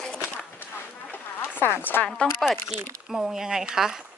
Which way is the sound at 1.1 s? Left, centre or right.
Left.